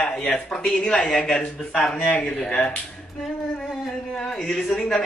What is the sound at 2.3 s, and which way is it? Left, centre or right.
Speech, centre.